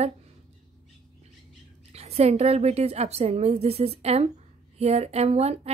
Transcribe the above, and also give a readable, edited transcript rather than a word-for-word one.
Central bit is absent, means this is M, here M1.